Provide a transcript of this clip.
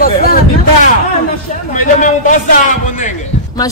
Melhor mesmo bazar, monengue. Mas.